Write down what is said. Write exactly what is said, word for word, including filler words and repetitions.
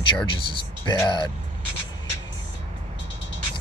Charges is bad.